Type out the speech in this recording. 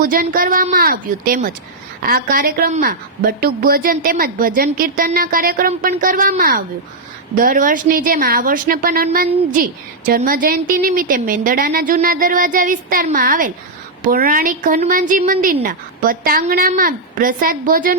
પૂજન કરવામાં આવ્યું. તેમજ આ કાર્યક્રમમાં બટુક ભોજન તેમજ ભજન કીર્તનના કાર્યક્રમ પણ કરવામાં આવ્યો. દર વર્ષની જેમ આ વર્ષને પણ હનુમાનજી જન્મ જયંતિ નિમિત્તે મેંદરડાના જૂના દરવાજા વિસ્તારમાં આવેલ પૌરાણિક હનુમાનજી મંદિરના પતાંગણામાં પ્રસાદ ભોજન.